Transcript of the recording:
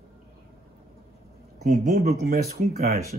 Com o bumbo eu começo com caixa.